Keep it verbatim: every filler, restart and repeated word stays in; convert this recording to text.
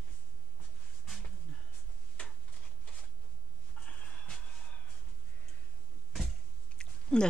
The